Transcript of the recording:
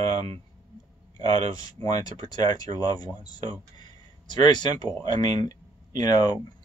out of wanting to protect your loved ones. So it's very simple. I mean, you know,